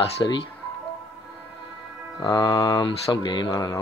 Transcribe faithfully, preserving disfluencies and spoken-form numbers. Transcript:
Velocity. Um, some game, I don't know.